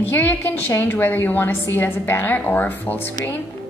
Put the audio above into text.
Here you can change whether you want to see it as a banner or a full screen.